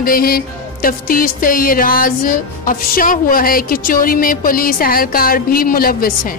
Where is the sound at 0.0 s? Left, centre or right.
Left.